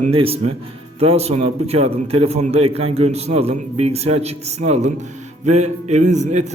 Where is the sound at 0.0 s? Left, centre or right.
Right.